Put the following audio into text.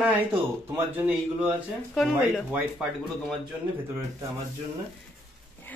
হ্যাঁ, এই তো তোমার জন্য এইগুলো আছে। কোনগুলো? হোয়াইট পার্ট গুলো তোমার জন্য, ভেতরেরটা আমার জন্য।